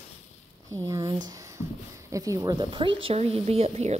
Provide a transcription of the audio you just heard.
And if you were the preacher, you'd be up here.